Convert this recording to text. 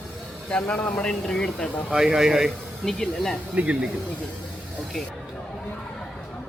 ചേട്ടനാണ് നമ്മുടെ interview എടുത്തേട്ടോ. Hi hi hi. Nikhil അല്ലേ? നിഖിൽ, നിഖിൽ. നിഖിൽ, ഓക്കെ.